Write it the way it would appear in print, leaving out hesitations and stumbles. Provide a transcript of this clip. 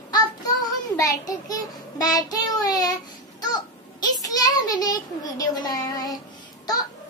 अब तो हम बैठे हुए हैं, तो इसलिए मैंने एक वीडियो बनाया है। तो।